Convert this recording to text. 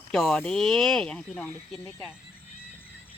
จอเด้อยากให้พี่น้องได้กินด้วยจ้ะ